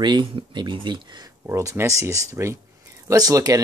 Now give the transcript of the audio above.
Maybe the world's messiest three. Let's look at